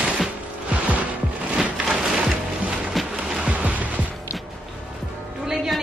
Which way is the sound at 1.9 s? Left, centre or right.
Centre.